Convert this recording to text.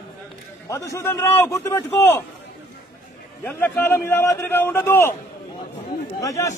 మధుసూదన్ రావు గుర్తుపెట్టుకో, ఎల్లకాలం ఇలా మాదిరిగా ఉండదు. ప్రజా.